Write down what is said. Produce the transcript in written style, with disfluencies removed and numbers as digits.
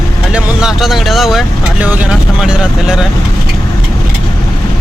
ಅಲ್ಲೇ ಮುಂದೆ ನಾಷ್ಟದ ಅಂಗಡಿ ಅದಾವೆ, ಅಲ್ಲೇ ಹೋಗಿ ನಾಷ್ಟ ಮಾಡಿದ್ರ ಎಲ್ಲಾರ.